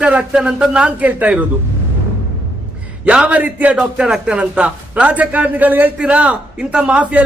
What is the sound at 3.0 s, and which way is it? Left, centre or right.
A man's voice, centre.